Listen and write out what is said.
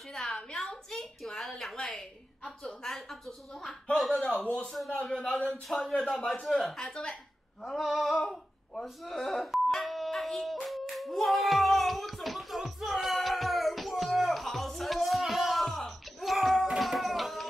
区的喵鸡，请来了两位 UP 主，来 UP 主说说话。 Hello，大家好，我是那个男人穿越蛋白质。还有这位。 Hello，我是。 3、2、1。哇，我怎么到这儿？哇，好神奇啊！哇！